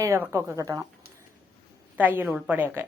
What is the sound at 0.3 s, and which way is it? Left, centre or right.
Speech, right.